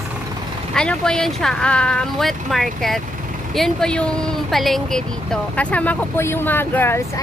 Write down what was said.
Ano po yun siya? Wet market. Yun po yung palengke dito. Kasama ko po yung mga girls.